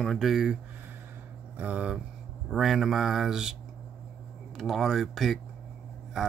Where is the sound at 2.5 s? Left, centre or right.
Centre.